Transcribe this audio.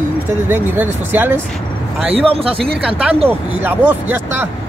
Ustedes ven mis redes sociales, ahí vamos a seguir cantando y la voz ya está.